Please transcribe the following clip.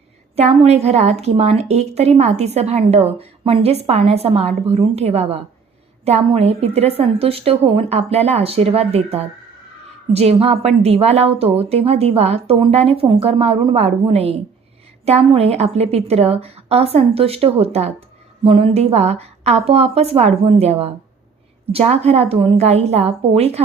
त्यामुळे घरात किमान एक तरी मातीचं भांडं म्हणजेच पाण्याचा माठ भरून ठेवावा. त्यामुळे पित्र संतुष्ट होऊन आपल्याला आशीर्वाद देतात. जेव्हा आपण दिवा लावतो तेव्हा दिवा तोंडाने फुंकर मारून वाढवू नये. त्यामुळे आपले पित्र असंतुष्ट होतात. म्हणून दिवा आपोआपच वाढवून द्यावा. ज्या घरातून गाईला पोळी.